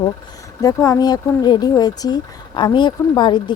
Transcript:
দেখো আমি এখন রেডি হয়েছি, আমি এখন বাড়ির দিকে।